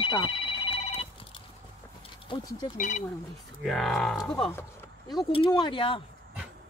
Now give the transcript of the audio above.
있다. 진짜 공룡알 게 있어. 이야. 이거 봐. 이거 공룡알이야.